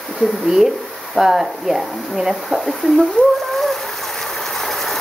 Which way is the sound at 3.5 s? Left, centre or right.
Centre.